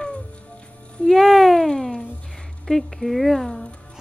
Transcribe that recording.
Yay! Good girl.